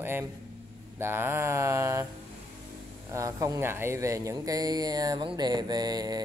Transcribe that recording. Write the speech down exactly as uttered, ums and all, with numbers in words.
Em đã không ngại về những cái vấn đề về.